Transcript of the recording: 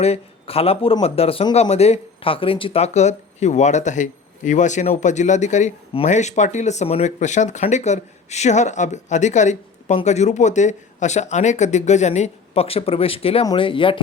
खालापूर मतदारसंघामध्ये ठाकरेंची ताकद ही वाढत आहे. युवासेना उपजिल्हाधिकारी महेश पाटील, समन्वयक प्रशांत खांडेकर, शहर अधिकारी पंकज रुपवते अशा अनेक दिग्गजांनी पक्षप्रवेश केल्यामुळे या.